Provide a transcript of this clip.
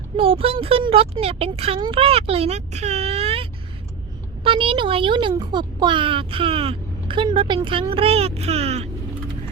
หนูเพิ่งขึ้นรถเนี่ยเป็นครั้งแรกเลยนะคะ ตอนนี้หนูอายุ1 ขวบกว่าค่ะ ขึ้นรถเป็นครั้งแรกค่ะ